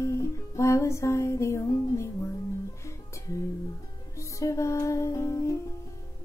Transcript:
Why was I the only one to survive?